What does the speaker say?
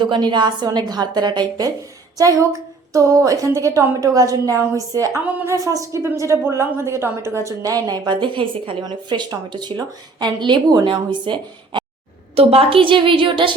দোকানিরা আছে অনেক ঘাড়তেরা টাইপের। যাই হোক, তো এখান থেকে টমেটো গাজর নেওয়া হয়েছে। আমার মনে হয় ফার্স্ট ক্লিপে আমি যেটা বললাম, ওখান থেকে টমেটো গাজর নেয় নাই বা দেখাইছে খালি, অনেক ফ্রেশ টমেটো ছিল। অ্যান্ড লেবুও নেওয়া হয়েছে। তো বাকি যে ভিডিওটা।